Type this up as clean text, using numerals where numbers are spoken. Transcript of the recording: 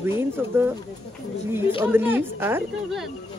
Veins of the leaves on the leaves are.